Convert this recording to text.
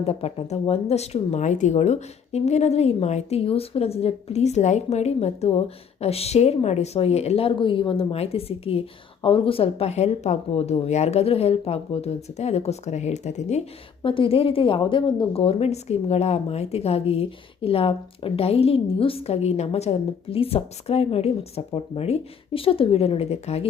ಸಂಬಂಧಪಟ್ಟಂಥ ಒಂದಷ್ಟು ಮಾಹಿತಿಗಳು. ನಿಮಗೇನಾದರೂ ಈ ಮಾಹಿತಿ ಯೂಸ್ಫುಲ್ ಅನಿಸಿದ್ರೆ ಪ್ಲೀಸ್ ಲೈಕ್ ಮಾಡಿ ಮತ್ತು ಶೇರ್ ಮಾಡಿ. ಸೊ ಎಲ್ಲರಿಗೂ ಈ ಒಂದು ಮಾಹಿತಿ ಸಿಕ್ಕಿ ಅವ್ರಿಗೂ ಸ್ವಲ್ಪ ಹೆಲ್ಪ್ ಆಗ್ಬೋದು, ಯಾರಿಗಾದ್ರೂ ಹೆಲ್ಪ್ ಆಗ್ಬೋದು ಅನಿಸುತ್ತೆ, ಅದಕ್ಕೋಸ್ಕರ ಹೇಳ್ತಾ ಇದ್ದೀನಿ. ಮತ್ತು ಇದೇ ರೀತಿ ಯಾವುದೇ ಒಂದು ಗೌರ್ಮೆಂಟ್ ಸ್ಕೀಮ್ಗಳ ಮಾಹಿತಿಗಾಗಿ ಇಲ್ಲ ಡೈಲಿ ನ್ಯೂಸ್ಗಾಗಿ ನಮ್ಮ ಚಾನಲ್ನ ಪ್ಲೀಸ್ ಸಬ್ಸ್ಕ್ರೈಬ್ ಮಾಡಿ ಮತ್ತು ಸಪೋರ್ಟ್ ಮಾಡಿ. ಇಷ್ಟೊತ್ತು ವೀಡಿಯೋ ನೋಡಿದ್ದಕ್ಕಾಗಿ.